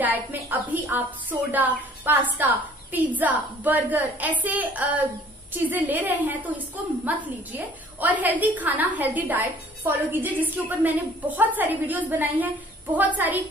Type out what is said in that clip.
Diet में अभी आप soda, pasta, pizza, burger ऐसे चीजें ले रहे हैं तो इसको मत लीजिए और हेल्दी खाना, healthy diet follow कीजिए, जिसके ऊपर मैंने बहुत सारी वीडियोस बनाई हैं, बहुत सारी।